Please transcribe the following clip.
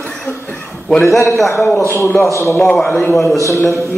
ولذلك أحباب رسول الله صلى الله عليه وآله وسلم.